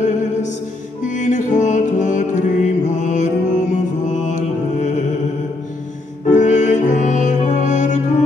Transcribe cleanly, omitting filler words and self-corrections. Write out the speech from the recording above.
In hac lacrimarum valle. Eia ergo.